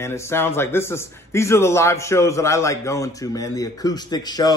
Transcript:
And it sounds like these are the live shows that I like going to, man. The acoustic show.